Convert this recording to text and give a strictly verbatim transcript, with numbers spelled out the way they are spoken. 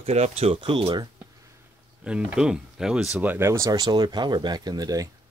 Hook it up to a cooler, and boom, that was that was our solar power back in the day.